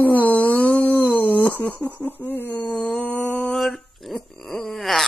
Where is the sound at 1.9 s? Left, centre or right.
Left.